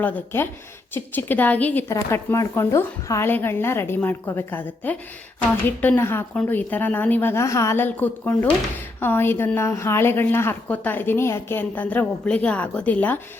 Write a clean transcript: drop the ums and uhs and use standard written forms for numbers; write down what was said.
ಅದಕ್ಕೆ ಚಿಕ್ಕ ಚಿಕ್ಕದಾಗಿ ಈ ಥರ ಕಟ್ ಮಾಡಿಕೊಂಡು ಹಾಳೆಗಳನ್ನ ರೆಡಿ ಮಾಡ್ಕೋಬೇಕಾಗತ್ತೆ. ಹಿಟ್ಟನ್ನು ಹಾಕ್ಕೊಂಡು ಈ ಥರ ನಾನಿವಾಗ ಹಾಲಲ್ಲಿ ಕೂತ್ಕೊಂಡು ಇದನ್ನು ಹಾಳೆಗಳನ್ನ ಹರ್ಕೋತಾ ಇದ್ದೀನಿ. ಯಾಕೆ ಅಂತಂದರೆ ಒಬ್ಬಳಿಗೆ ಆಗೋದಿಲ್ಲ.